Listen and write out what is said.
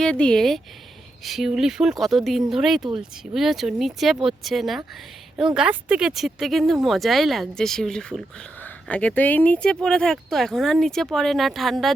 দিয়ে শিউলি ফুল কতদিন ধরেই তুলছি বুঝেছো, নিচে পড়ছে না, এবং গাছ থেকে ছিঁড়তে কিন্তু মজাই লাগছে শিউলি ফুল। আগে তো এই নিচে পড়ে থাকতো, এখন আর নিচে পড়ে না, ঠান্ডার।